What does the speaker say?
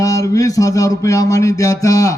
20,000 रुपये आम्हाला द्याचा.